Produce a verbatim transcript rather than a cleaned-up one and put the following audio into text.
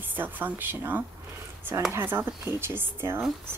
Still functional. So, and it has all the pages still. So.